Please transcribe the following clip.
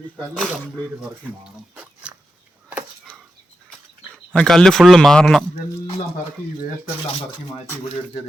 ഈ കല്ല് കംപ്ലീറ്റ് പറക്കി മാറും. ആ കല്ല് ഫുള്ള് മാറണം. ഇതെല്ലാം പറക്കി, ഈ വേസ്റ്റ് എല്ലാം പറക്കി മാറ്റി ഇവിടെ ഒരു ചെറിയ